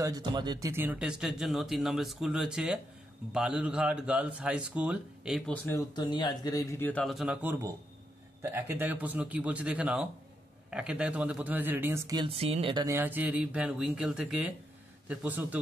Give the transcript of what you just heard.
যে তোমাদের তৃতীয় ইউনিট টেস্টের জন্য 3 নম্বর স্কুল রয়েছে বালুরঘাট girls high school. এই প্রশ্নের উত্তর নিয়ে আজকের এই ভিডিওতে আলোচনা করব। তা একের দাগে প্রশ্ন কি বলছে দেখে নাও। একের দাগে তোমাদের প্রথমে হচ্ছে reading skill scene, এটা নেওয়া হয়েছে রিপ ভ্যান উইঙ্কেল থেকে। প্রশ্ন উত্তর।